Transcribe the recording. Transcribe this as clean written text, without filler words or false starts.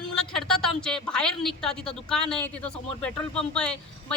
मुलं खेळतात आमचे, बाहेर निघतात, तिथं दुकान आहे, तिथं समोर पेट्रोल पंप आहे. मग.